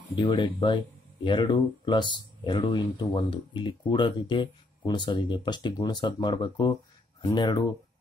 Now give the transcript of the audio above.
Divided by 2 plus 2 into 1. ಇಲ್ಲಿ ಕೂಡೋದಿದೆ, ಗುಣಿಸೋದಿದೆ. ಫಸ್ಟಿಗೆ ಗುಣಿಸೋದು ಮಾಡಬೇಕು. 12.